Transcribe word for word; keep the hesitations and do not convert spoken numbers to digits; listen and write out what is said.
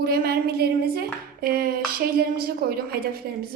Buraya mermilerimizi, e, şeylerimizi koydum, hedeflerimizi.